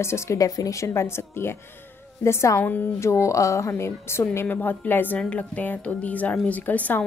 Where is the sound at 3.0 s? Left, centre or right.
Left.